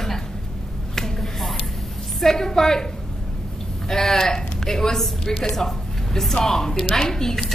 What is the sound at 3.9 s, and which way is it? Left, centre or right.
Speech, centre.